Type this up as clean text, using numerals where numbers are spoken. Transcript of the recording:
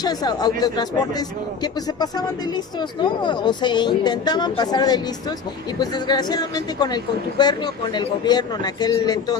Autotransportes que pues se pasaban de listos, ¿no? O se intentaban pasar de listos y pues desgraciadamente con el contubernio con el gobierno en aquel entonces.